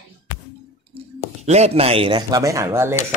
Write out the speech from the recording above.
เลสในนะเราไม่อ่านว่าเลส